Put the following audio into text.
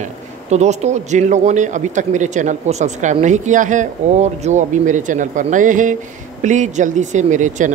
तो दोस्तों, जिन लोगों ने अभी तक मेरे चैनल को सब्सक्राइब नहीं किया है और जो अभी मेरे चैनल पर नए हैं, प्लीज़ जल्दी से मेरे चैनल।